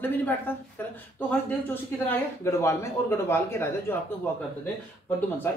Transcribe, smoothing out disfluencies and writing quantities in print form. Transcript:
भी नहीं बैठता। तो हर्षदेव जोशी किधर आ गया? गढ़वाल में। और गढ़वाल के राजा जो आपके हुआ करते थे प्रद्युमन शाह,